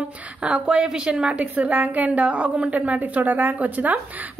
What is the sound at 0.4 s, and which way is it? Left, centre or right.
Speech, right.